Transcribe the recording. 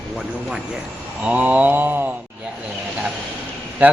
ว่าเนื้อว่านแยะ อ๋อแยะเลยนะครับ แล้ว